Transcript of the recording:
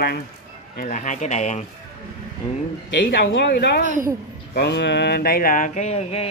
Lăng, đây là hai cái đèn. Chỉ đâu có gì đó. Còn đây là cái.